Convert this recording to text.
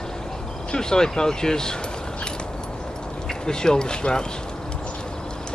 Two side pouches with shoulder straps.